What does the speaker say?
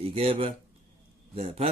إجابة: The.